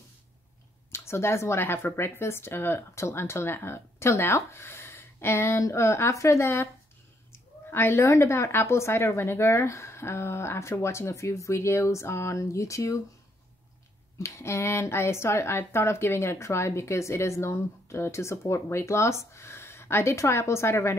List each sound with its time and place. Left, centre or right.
0.9 s speech: left
7.3 s a sound: left
8.1 s speech: left
14.1 s speech: left